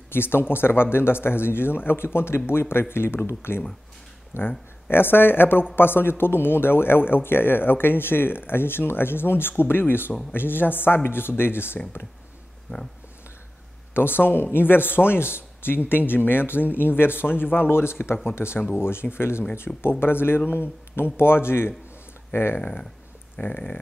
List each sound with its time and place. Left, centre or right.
0.1 s speech: left
13.9 s speech: left
22.6 s speech: left
23.4 s a sound: left